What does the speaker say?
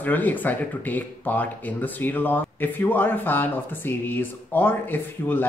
Really excited to take part in this read along. If you are a fan of the series or if you